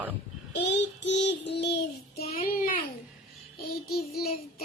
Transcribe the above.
8 is less than 9. 8 is less.